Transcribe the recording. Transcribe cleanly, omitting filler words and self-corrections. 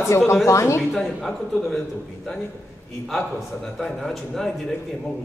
U kampanji. Ako to dovedete u pitanje i ako sad na taj način najdirektnije moguće.